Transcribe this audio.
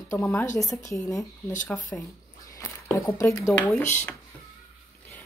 Toma mais desse aqui, né? Nescafé. Aí comprei dois.